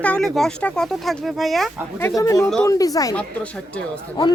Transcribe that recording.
তাহলে গজটা কত থাকবে ভাইয়া? একদমই নতুন ডিজাইন, মাত্র 60 টাকা গজ থাকবে।